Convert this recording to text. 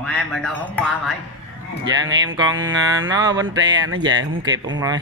Em mày đâu không qua mày? Dạ em con nó Bến Tre nó về không kịp ông nội.